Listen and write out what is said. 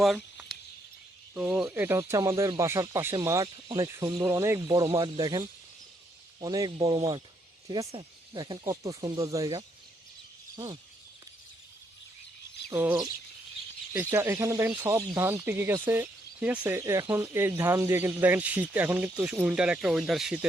তো এটা হচ্ছে আমাদের বাসার পাশে মাঠ, অনেক সুন্দর, অনেক বড় মাঠ, দেখেন অনেক বড় মাঠ, ঠিক আছে? দেখেন কত সুন্দর জায়গা। তো এটা এখানে দেখেন সব ধান পেকে গেছে, ঠিক আছে? এখন এই ধান দিয়ে কিন্তু দেখেন শীত, এখন কিন্তু উইন্টার একটা ওয়েদার, শীতের।